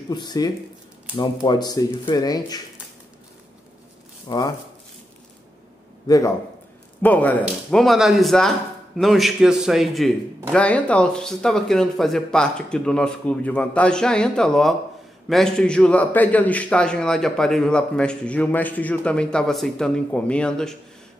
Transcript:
Tipo C, não pode ser diferente. Ó. Legal. Bom, galera, vamos analisar. Não esqueça aí de... Já entra logo. Se você estava querendo fazer parte aqui do nosso clube de vantagem, já entra logo. Mestre Gil, pede a listagem lá de aparelhos lá pro Mestre Gil. O Mestre Gil também estava aceitando encomendas.